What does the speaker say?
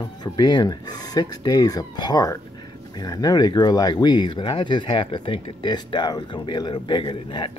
For being 6 days apart, I mean, I know they grow like weeds, but I just have to think that this dog is going to be a little bigger than that.